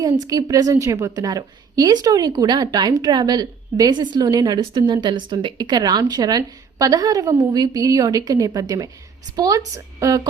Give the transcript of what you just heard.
కి ప్రెజెంట్ చేయబోతున్నారు. ఈ స్టోరీ కూడా time travel basis లోనే నడుస్తుందని తెలుస్తుంది. ఇక Ram Charan 16వ movie periodic నేపథ్యమే. Sports.